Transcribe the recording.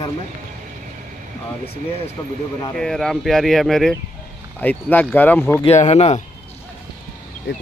घर में, और इसलिए इसको वीडियो बना रहे हैं। राम प्यारी है मेरे, इतना गर्म हो गया है ना।